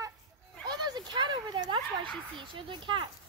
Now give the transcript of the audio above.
Oh, there's a cat over there. That's why she sees. There's a cat.